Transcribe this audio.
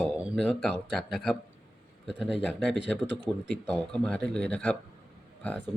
2เนื้อเก่าจัดนะครับ เพื่อท่านใดอยากได้ไปใช้พุทธคุณติดต่อเข้ามาได้เลยนะครับ พระสม